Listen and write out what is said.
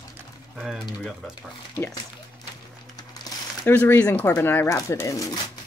And we got the best part. Yes. There was a reason Corbin and I wrapped it in.